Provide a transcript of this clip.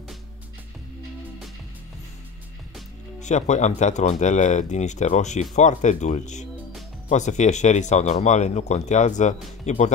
Și apoi am tăiat rondele din niște roșii foarte dulci. Poate să fie cherry sau normale, nu contează. Important.